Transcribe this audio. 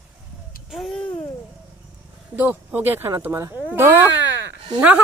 दो हो गया खाना तुम्हारा, दो ना।